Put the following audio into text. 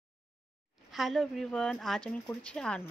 Hello everyone, আজ আমি করেছি আর।